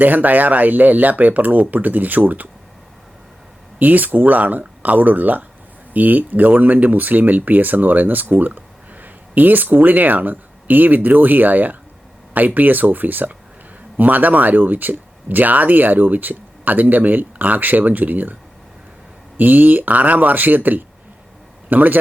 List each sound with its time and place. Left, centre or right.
0.0 s speech: right
3.8 s speech: right
19.4 s speech: right